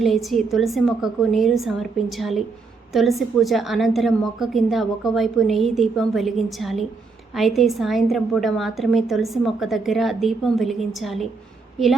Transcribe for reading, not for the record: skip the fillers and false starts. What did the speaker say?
లేచి తులసి మొక్కకు నీరు సమర్పించాలి. తులసి పూజ అనంతరం మొక్క కింద ఒకవైపు నెయ్యి దీపం వెలిగించాలి. అయితే సాయంత్రం పూట మాత్రమే తులసి మొక్క దగ్గర దీపం వెలిగించాలి. ఇలా.